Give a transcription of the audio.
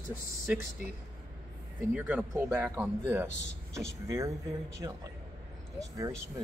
To 60, then you're going to pull back on this just very, very gently. Just very smooth.